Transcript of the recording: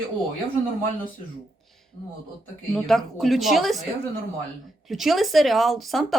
О, я вже нормально сижу. Ну, от таке є Ну, так вже. О, включили класно, я вже нормально. Включили серіал "Санта.